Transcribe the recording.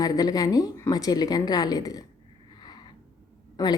మరదలు కానీ మా చెల్లి కానీ రాలేదు. వాళ్ళ.